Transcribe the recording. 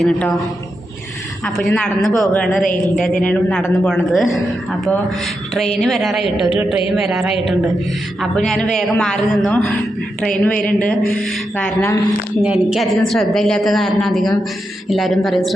കേട്ടോ. അപ്പോൾ ഞാൻ നടന്ന് പോവുകയാണ്, റെയിലിന്റെ അതിനാണ് നടന്ന് പോണത്. അപ്പോൾ ട്രെയിന് വരാറായിട്ടോ, ഒരു ട്രെയിൻ വരാറായിട്ടുണ്ട്. അപ്പോൾ ഞാൻ വേഗം മാറി നിന്നു, ട്രെയിൻ വരുന്നുണ്ട്. കാരണം എനിക്കധികം ശ്രദ്ധയില്ലാത്ത കാരണം അധികം എല്ലാവരും പറയും.